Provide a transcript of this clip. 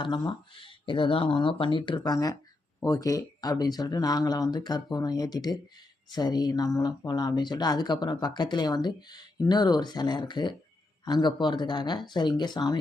காரணமாக ஏதோ அவங்கவுங்க பண்ணிகிட்ருப்பாங்க. ஓகே அப்படின்னு சொல்லிட்டு நாங்களும் வந்து கற்பூரம் ஏற்றிட்டு சரி நம்மளும் போகலாம் அப்படின்னு சொல்லிட்டு அதுக்கப்புறம் பக்கத்துலேயே வந்து இன்னொரு ஒரு சிலை இருக்குது. அங்கே போகிறதுக்காக சரி இங்கே சாமி.